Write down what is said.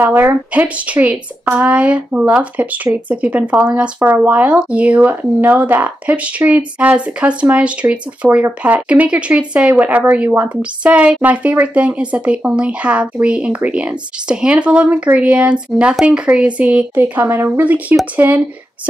Seller. Pipz Treats. I love Pipz Treats. If you've been following us for a while, you know that Pipz Treats has customized treats for your pet. You can make your treats say whatever you want them to say. My favorite thing is that they only have 3 ingredients. Just a handful of ingredients, nothing crazy. They come in a really cute tin. So